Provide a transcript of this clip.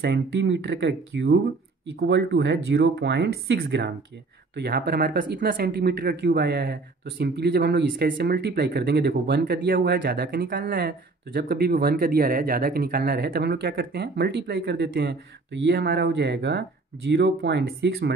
Centimetre का cube equal to है 0.6 ग्राम के। तो यहाँ पर हमारे पास इतना सेंटीमीटर का क्यूब आया है। तो सिंपली जब हम लोग इसका इससे मल्टीप्लाई कर देंगे, देखो 1 का दिया हुआ है, ज़्यादा का निकालना है, तो जब कभी भी 1 का दिया रहे, ज़्यादा का निकालना रहे, तब हम लोग क्या करते हैं, मल्टीप्लाई कर देते हैं। तो ये हमारा हो जाएगा 0.6।